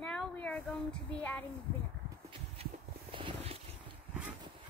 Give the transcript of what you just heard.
Now we are going to be adding vinegar.